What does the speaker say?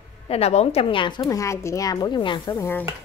Đây là 400.000 số 12 chị nha, 400.000 số 12.